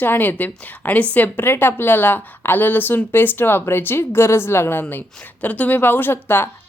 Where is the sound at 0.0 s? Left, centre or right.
Left.